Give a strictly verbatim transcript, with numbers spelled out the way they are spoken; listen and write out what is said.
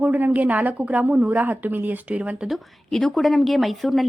Gold ನಮಗೆ ನಾಲ್ಕು gram ನೂರ ಹತ್ತು ಮಿಲಿಯಷ್ಟು ಇರುವಂಥದ್ದು. ಇದು ಕೂಡ ನಮಗೆ ಮೈಸೂರಿನಲ್ಲಿ.